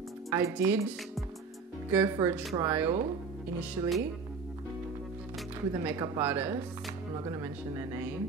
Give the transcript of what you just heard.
I did go for a trial initially with a makeup artist. I'm not gonna mention their name.